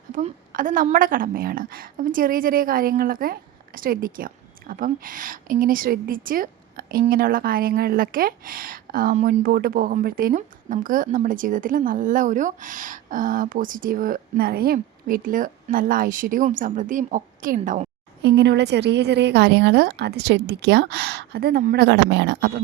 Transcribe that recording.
അപ്പം അത് നമ്മുടെ കടമയാണ്. അപ്പം ചെറിയ ചെറിയ കാര്യങ്ങളൊക്കെ ശ്രദ്ധിക്കുക. അപ്പം ഇങ്ങനെ ശ്രദ്ധിച്ച് ഇങ്ങനെയുള്ള കാര്യങ്ങളിലൊക്കെ മുൻപോട്ട് പോകുമ്പോഴത്തേനും നമുക്ക് നമ്മുടെ ജീവിതത്തിൽ നല്ല ഒരു പോസിറ്റീവ് നിറയും, വീട്ടിൽ നല്ല ഐശ്വര്യവും സമൃദ്ധിയും ഒക്കെ ഉണ്ടാവും. ഇങ്ങനെയുള്ള ചെറിയ ചെറിയ കാര്യങ്ങൾ അത് ശ്രദ്ധിക്കുക, അത് നമ്മുടെ കടമയാണ്. അപ്പം.